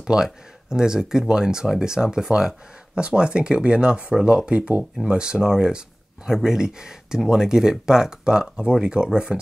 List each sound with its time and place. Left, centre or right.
0.0 s speech: centre